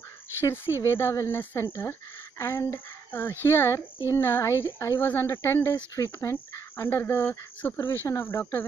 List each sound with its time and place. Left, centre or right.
0.4 s speech: left